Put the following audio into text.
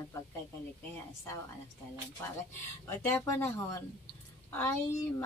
Pagkakalikaya, asawa, anak sa lampagan. O tayo panahon, ay.